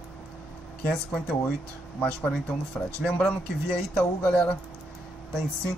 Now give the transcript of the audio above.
558 mais 41 no frete. Lembrando que via Itaú, galera, tá em